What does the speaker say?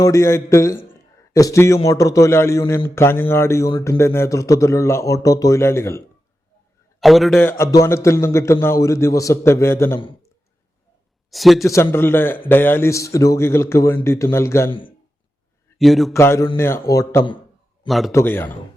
മുന്നോടിയായിട്ട് STU motor തൊഴിലാളി union Kanhangad യൂണിറ്റിന്റെ നേതൃത്വത്തിലുള്ള ഓട്ടോ തൊഴിലാളികൾ അവരുടെ അധ്വാനത്തിൽ നിന്നും കിട്ടുന്ന ഒരു ദിവസത്തെ വേതനം CH സെൻട്രലിലെ ഡയാലിസിസ് രോഗികൾക്ക് വേണ്ടിയിട്ട് നൽകാൻ ഈ ഒരു കാരുണ്യ ഓട്ടം നടത്തുകയാണ്.